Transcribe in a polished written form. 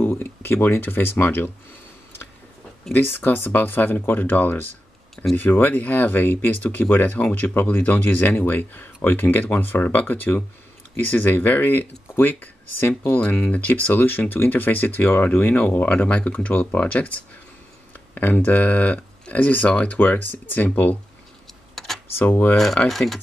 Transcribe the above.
Keyboard Interface Module. This costs about $5.25, and if you already have a PS2 keyboard at home, which you probably don't use anyway, or you can get one for a buck or two, this is a very quick, simple, and cheap solution to interface it to your Arduino or other microcontroller projects. And as you saw, it works, it's simple. So I think it's